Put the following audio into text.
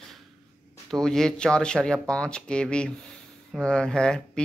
तो ये 4.5 kV है।